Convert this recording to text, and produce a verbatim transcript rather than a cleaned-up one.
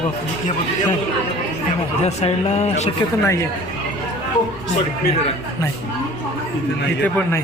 नाही, या साईडला शक्यतो नाही आहे. नाही, इथे पण नाही.